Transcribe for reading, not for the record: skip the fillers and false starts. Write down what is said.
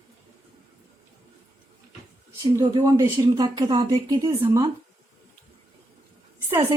Şimdi o bir 15-20 dakika daha beklediği zaman istersen.